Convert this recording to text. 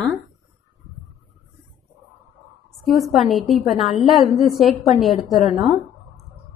Squeeze பண்ணிவிட்டு இப்போ நல்லா வந்து ஷேக் பண்ணி எடுத்துடணும்.